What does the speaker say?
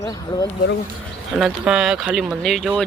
હળવદ, બરોબર. અને તમે ખાલી મંદિર જોવો.